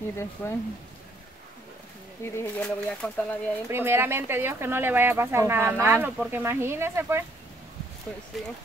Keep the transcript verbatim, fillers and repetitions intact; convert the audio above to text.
Y después, y dije, yo le voy a contar la vida a él. Primeramente Dios que no le vaya a pasar Ojalá. Nada malo, porque imagínese pues. Pues sí.